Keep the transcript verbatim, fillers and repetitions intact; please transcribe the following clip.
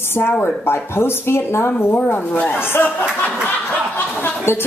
Soured by post-Vietnam War unrest. The